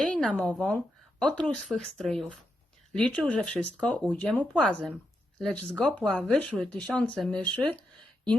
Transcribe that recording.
Jej namową otruł swych stryjów. Liczył, że wszystko ujdzie mu płazem. Lecz z Gopła wyszły tysiące myszy i.